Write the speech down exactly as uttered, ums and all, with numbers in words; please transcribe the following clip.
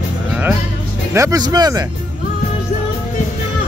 A? Ne bez mene.